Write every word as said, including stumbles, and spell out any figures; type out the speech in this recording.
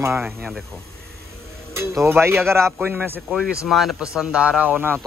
सामान है यहाँ देखो। तो भाई अगर आपको इनमें से कोई भी सामान पसंद आ रहा हो ना। तो।